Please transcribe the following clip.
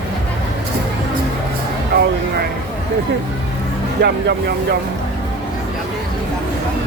เอายังไง ยำยำยำยำ